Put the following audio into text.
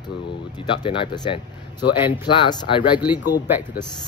to deduct 29%. So, and plus, I regularly go back to the